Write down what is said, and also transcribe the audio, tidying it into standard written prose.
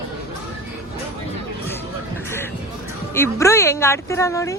ಇಬ್ರು ಹೆಂಗ್ ಆಡ್ತೀರಾ ನೋಡಿ.